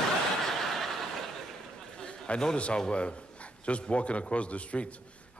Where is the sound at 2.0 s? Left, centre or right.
Left.